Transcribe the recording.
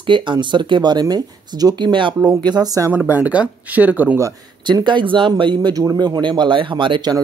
के आंसर के बारे में, जो कि मैं आप लोगों के साथ 7 बैंड का शेयर करूंगा। जिनका एग्जाम मई में जून में होने वाला है, हमारे चैनल।